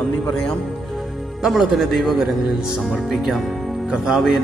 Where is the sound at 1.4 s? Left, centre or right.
Centre.